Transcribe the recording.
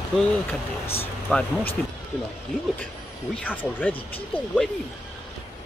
Look at this. But mostly, look, we have already people waiting.